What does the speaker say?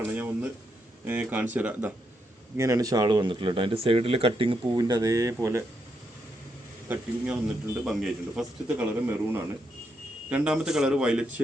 ഞാൻ ഒന്ന് കാണിച്ചു തരാം. ഇതാ ഇങ്ങനെയാണ് ഷാള് വന്നിട്ടുള്ളത്. അതിന്റെ സൈഡിൽ കട്ടിങ് പൂവിന്റെ അതേപോലെ കട്ടിങ് വന്നിട്ടുണ്ട്, ഭംഗിയായിട്ടുണ്ട്. ഫസ്റ്റത്തെ കളറ് മെറൂൺ ആണ്. രണ്ടാമത്തെ കളറ് വയലറ്റ്.